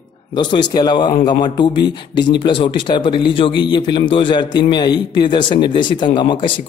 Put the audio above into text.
दोस्तों, इसके अलावा हंगामा 2 भी डिज्नी प्लस हॉटस्टार पर रिलीज होगी। ये फिल्म 2003 में आई प्रियदर्शन निर्देशित हंगामा का सीक्वल।